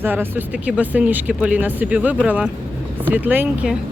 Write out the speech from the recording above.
Зараз ось такі босоніжки Поліна собі вибрала. Світленькі.